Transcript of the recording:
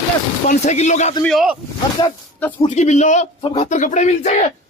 5-6 kilo का आदमी हो और 10 फुट की बिल्लो हो, सब खातर कपड़े मिल जाएंगे।